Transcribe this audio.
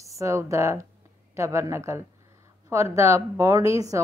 Serve the tabernacle. For the bodies.